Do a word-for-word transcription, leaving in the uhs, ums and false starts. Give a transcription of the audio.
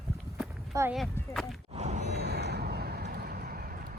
Oh yeah.